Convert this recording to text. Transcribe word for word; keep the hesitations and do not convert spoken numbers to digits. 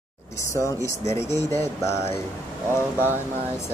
This song is dedicated by All By Myself.